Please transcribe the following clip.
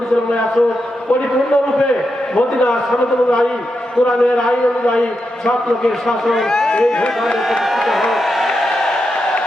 পরিচালনায় আসুক, পরিপূর্ণরূপে মদিনার সনদ অনুযায়ী, কোরআনের আইন অনুযায়ী সব লোকের শাসন এই ভূখণ্ডে প্রতিষ্ঠিত হোক।